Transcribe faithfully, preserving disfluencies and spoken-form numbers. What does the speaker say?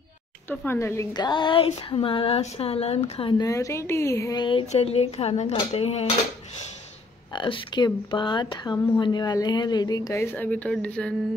तो finally guys हमारा सालन खाना रेडी है, चलिए खाना खाते हैं। उसके बाद हम होने वाले हैं रेडी। गाइस अभी तो डिज़ाइन।